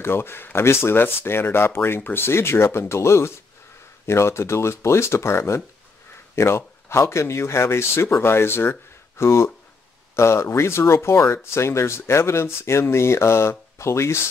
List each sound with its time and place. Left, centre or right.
0.0 s speech: left